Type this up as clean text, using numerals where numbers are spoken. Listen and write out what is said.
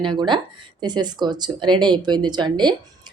కూడా తీసేసుకోవచ్చు. రెడీ అయిపోయింది చూడండి.